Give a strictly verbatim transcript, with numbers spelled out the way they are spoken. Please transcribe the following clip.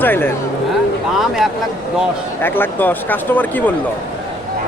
চাইলেন? দাম এক লাখ দশ। এক লাখ দশ। কাস্টমার কি বললো?